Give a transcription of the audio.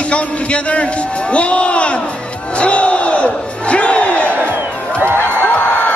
Count together. One, two, three.